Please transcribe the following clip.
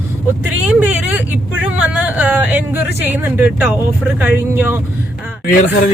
ഒത്തിരിയും പേര് ഇപ്പോഴും വന്ന് എൻക്വയറി ചെയ്യുന്നുണ്ട് കേട്ടോ, ഓഫർ കഴിഞ്ഞോ. കൊറിയർ.